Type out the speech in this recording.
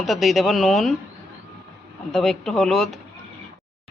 মধ্যে দিয়ে দেবো নুন, দেবো একটু হলুদ।